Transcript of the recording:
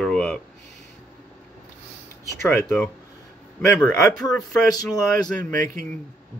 Throw up. Let's try it though. Remember, I professionalize in making